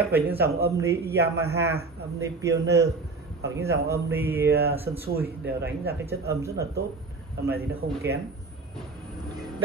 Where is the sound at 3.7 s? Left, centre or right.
Right.